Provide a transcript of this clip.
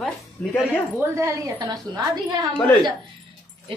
बस निकल गया? बोल दे, इतना सुना दी है हम। भले।